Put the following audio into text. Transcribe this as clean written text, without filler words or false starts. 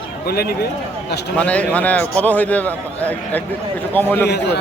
বলে নিবে কাস্টমার। মানে মানে কত হইলে একটু কম হইলেও বিক্রি করবেন?